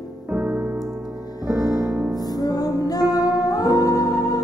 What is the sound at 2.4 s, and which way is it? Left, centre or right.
Music, left.